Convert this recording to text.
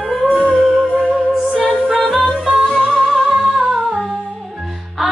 Sent from afar.